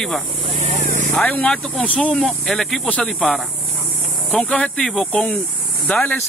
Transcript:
Hay un alto consumo, el equipo se dispara. ¿Con qué objetivo? Con darle